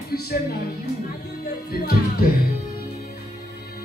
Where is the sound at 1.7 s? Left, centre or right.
Left.